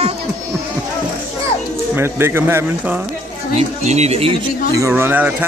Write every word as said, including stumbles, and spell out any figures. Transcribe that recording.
Miss Bickham having fun? You, you need to eat. You're gonna run out of time.